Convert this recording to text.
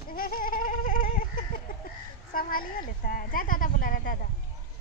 संभालियो लेता है। जा दादा बुला रहा, दादा।